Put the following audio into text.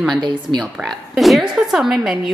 Monday's meal prep. So here's what's on my menu